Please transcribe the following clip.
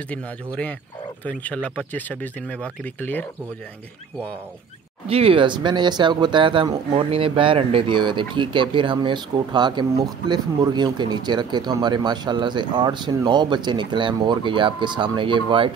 दिन आज हो रहे हैं, तो इंशाल्लाह 25-26 दिन में बाकी भी क्लियर हो जाएंगे। वाह जी व्यूअर्स, मैंने जैसे आपको बताया था मोरनी ने बाहर अंडे दिए हुए थे, ठीक है। फिर हमने इसको उठा के मुख्तलिफ मुर्गियों के नीचे रखे, तो हमारे माशाल्लाह से 8 से 9 बच्चे निकले हैं मोर के। ये आपके सामने ये वाइट।